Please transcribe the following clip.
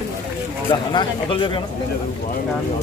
అసలు.